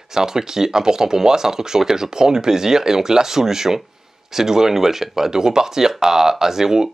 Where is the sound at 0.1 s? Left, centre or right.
Centre.